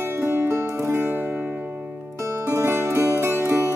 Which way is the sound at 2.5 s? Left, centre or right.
Right.